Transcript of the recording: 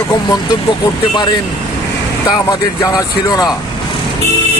এরকম মন্তব্য করতে পারেন তা আমাদের জানা ছিল না।